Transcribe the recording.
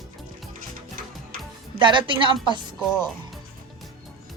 Darating na ang Pasko.